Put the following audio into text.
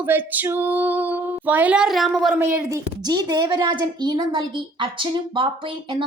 വച്ചു. വയലാർ രാമവർമ്മ എഴുതി ജി ദേവരാജൻ ഈണം നൽകി അച്ഛനും ബാപ്പയും എന്ന